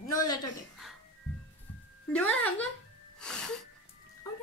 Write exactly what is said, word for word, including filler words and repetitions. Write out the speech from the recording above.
No, let her take. Do you want to have some?